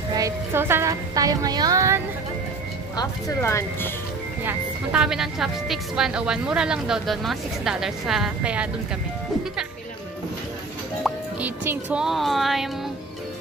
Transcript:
Right. So, saan tayo ngayon? Off to lunch. Yes. Punta kami ng Chopsticks 101. Mura lang daw doon. Mga $6. Kaya doon kami. Eating time!